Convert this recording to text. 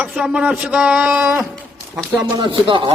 박수 한번 합시다. 박수 한번 합시다.